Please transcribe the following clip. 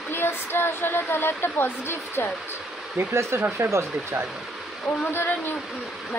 নিউক্লিয়াসটা আসলে তাহলে একটা positive charge. Nucleus তো সবসময় পজিটিভ চার্জ হয়। ওর মধ্যে।